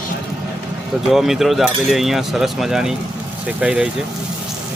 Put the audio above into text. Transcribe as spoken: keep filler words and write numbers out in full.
તો જો મિત્રો, દાબેલી અહીંયા સરસ મજાની શેકાઈ રહી છે.